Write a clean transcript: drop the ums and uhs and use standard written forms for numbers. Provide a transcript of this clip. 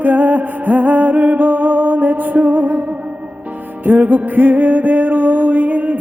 하루를 보냈죠. 결국 그대로인.